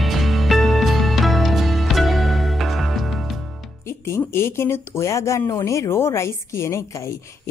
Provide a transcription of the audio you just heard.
ඉතින් ඒකෙනුත් ඔයා ගන්න ඕනේ රෝ රයිස් කියන එකයි.